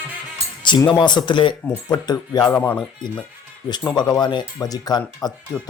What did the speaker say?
ചിങ്ങമാസത്തിലെ മുപ്പട്ട് വ്യാഴമാണ് ഇന്ന്. വിഷ്ണു ഭഗവാനെ ഭജിക്കാൻ അത്യുത്തമ.